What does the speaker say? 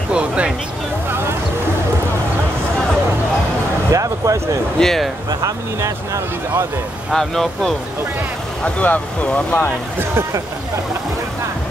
Cool, thanks. Yeah, I have a question. Yeah. But how many nationalities are there? I have no clue. Okay. I do have a clue. I'm lying.